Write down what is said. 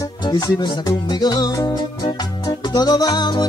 Y si no está conmigo, todo va.